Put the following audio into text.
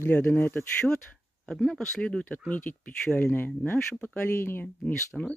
Взгляды на этот счет, однако следует отметить печальное. Наше поколение не становится.